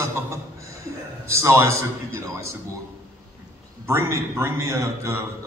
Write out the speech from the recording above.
So I said, well, bring me a